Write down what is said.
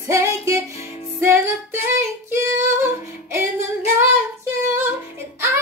Take it. Said I thank you and I love you and I.